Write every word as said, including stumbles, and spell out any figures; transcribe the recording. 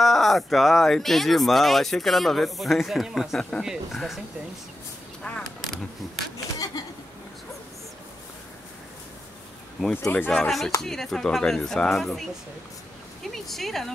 Ah, tá, entendi mal. Achei que era noventa. Eu vou te desanimar, sabe por quê? Você tá sem tênis. Ah. Muito legal isso aqui, tudo organizado. Que mentira, não.